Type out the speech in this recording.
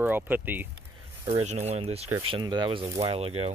I'll put the original one in the description, but that was a while ago.